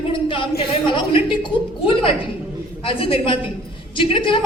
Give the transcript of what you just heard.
म्हणून काम केलंय. मला उलट ती खूप कूल वाटली ॲज अ निर्माती. जिकडे तिला.